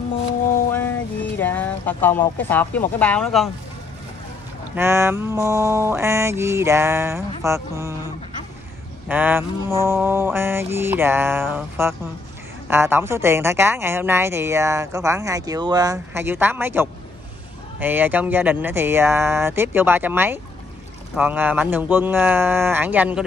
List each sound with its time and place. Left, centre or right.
0.7 s music: centre
1.4 s speech: centre
4.7 s a woman's voice: centre
9.1 s a woman's voice: centre